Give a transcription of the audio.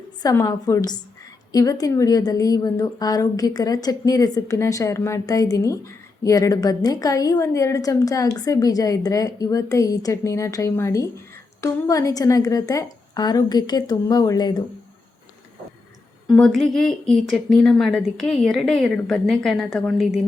Sama Foods. ಇವತ್ತಿನ ವಿಡಿಯೋದಲ್ಲಿ ಒಂದು ಆರೋಗ್ಯಕರ ಚಟ್ನಿ ರೆಸಿಪಿನ ಶೇರ್ ಮಾಡ್ತಾ ಇದ್ದೀನಿ. 2 ಬದನೆಕಾಯಿ, 1-2 ಚಮಚ ಅಗಸೆ ಬೀಜ ಇದ್ದರೆ ಇವತ್ತೇ ಈ ಚಟ್ನಿನ ಟ್ರೈ ಮಾಡಿ, ತುಂಬಾ ಚೆನ್ನಾಗಿರುತ್ತೆ, ಆರೋಗ್ಯಕ್ಕೆ ತುಂಬ ಒಳ್ಳೆಯದು. ಮೊದಲಿಗೆ ಈ ಚಟ್ನಿನ ಮಾಡೋದಕ್ಕೆ ಎರಡೇ ಎರಡು ಬದನೆಕಾಯಿನ ತಗೊಂಡಿದ್ದೀನಿ.